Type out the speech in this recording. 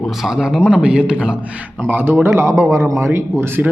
ஒரு சாதாரணமாக நம்ம ஏற்றுக்கலாம். நம்ம அதோட லாபம் வர மாதிரி ஒரு சிறு.